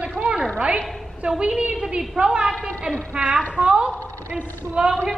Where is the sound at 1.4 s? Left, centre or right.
Centre.